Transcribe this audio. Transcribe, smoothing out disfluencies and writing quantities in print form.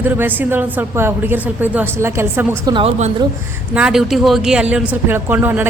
ಇದ್ರು ಮೆಸ್ಸಿಂದ ಒಂದು ಸ್ವಲ್ಪ ಹುಡುಗಿಯರು ಸ್ವಲ್ಪ ಇದ್ದು, ಅಷ್ಟೆಲ್ಲ ಕೆಲಸ ಮುಗಿಸ್ಕೊಂಡು ಅವ್ರು ಬಂದರು. ನಾ ಡ್ಯೂಟಿಗೆ ಹೋಗಿ ಅಲ್ಲಿ ಒಂದು ಸ್ವಲ್ಪ ಹೇಳ್ಕೊಂಡು 12.